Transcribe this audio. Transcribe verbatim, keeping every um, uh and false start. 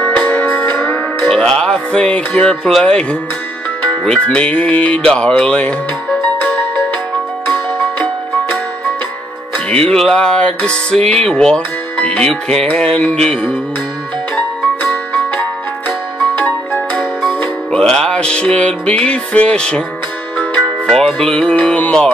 Well, I think you're playing with me, darling. You like to see what you can do. Well, I should be fishing for blue marlin.